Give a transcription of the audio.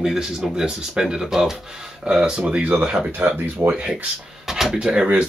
This is normally suspended above some of these other habitat, these white hex habitat areas.